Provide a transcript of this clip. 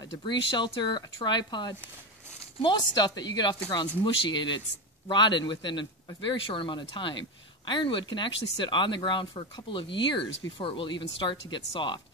A debris shelter, a tripod. Most stuff that you get off the ground is mushy and it's rotten within a very short amount of time. Ironwood can actually sit on the ground for a couple of years before it will even start to get soft.